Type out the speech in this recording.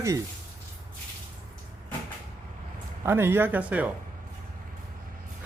아내 이야기하세요.